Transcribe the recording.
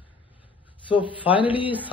So finally.